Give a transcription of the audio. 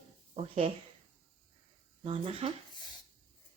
โอเค นอนนะคะ